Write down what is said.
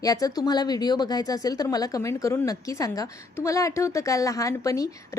याचा तुम्हाला व्हिडिओ बघायचा असेल तर मला कमेंट करून नक्की सांगा. तुम्हाला आठवतं का लहानपणी?